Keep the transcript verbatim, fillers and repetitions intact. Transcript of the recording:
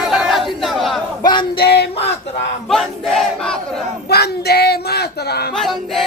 Vande Mataram, Vande Mataram, Vande Mataram, Vande.